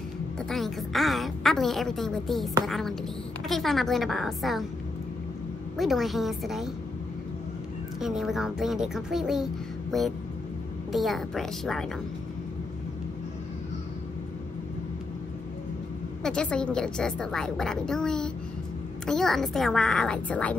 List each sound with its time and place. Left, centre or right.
0.4 s a woman's voice: centre
5.8 s a woman's voice: centre
8.0 s a woman's voice: centre
16.2 s a woman's voice: centre